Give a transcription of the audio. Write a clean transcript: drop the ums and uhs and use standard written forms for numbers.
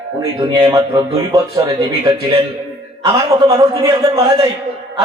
উনি দুনিয়ায় মাত্র 2 বছরে জীবিত ছিলেন। আমার মতো মানুষ যদি একজন মারা যায়,